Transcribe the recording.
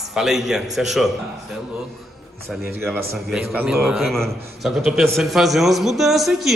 Fala aí, Guian, o que você achou? Você é louco. Essa linha de gravação aqui vai ficar louca, hein, mano? Só que eu tô pensando em fazer umas mudanças aqui.